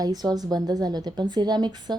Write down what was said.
काही स्टॉल्स बंद झाले होते, पण सिरॅमिक्सचं.